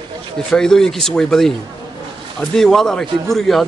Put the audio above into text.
Faa'iidooyinkiisa way badan yihiin. Haddii waad aragtay guriga.